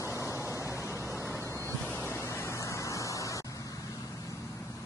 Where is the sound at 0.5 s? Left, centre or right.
Left.